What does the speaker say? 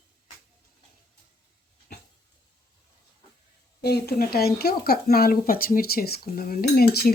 వేగుతున్న టైంకి ఒక 4 పచ్చిమిర్చి వేసుకుందామండి. నేను